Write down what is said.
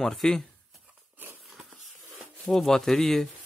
Ar fi o baterie.